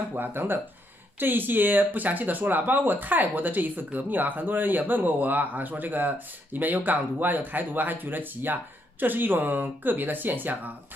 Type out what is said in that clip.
普啊等等，这一些不详细的说了。包括泰国的这一次革命啊，很多人也问过我啊，说这个里面有港独啊，有台独啊，还举了旗啊，这是一种个别的现象啊。